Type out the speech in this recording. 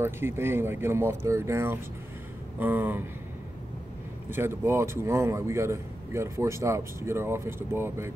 Our key thing, like get them off third downs. Just had the ball too long. Like we gotta 4 stops to get our offense the ball back.